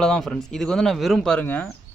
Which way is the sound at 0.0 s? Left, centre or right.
Centre.